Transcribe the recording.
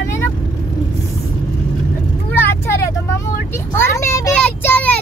ना पूरा अच्छा रहता। मामा बोलती और मैं भी अच्छा।